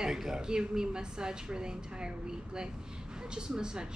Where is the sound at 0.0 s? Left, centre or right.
Centre.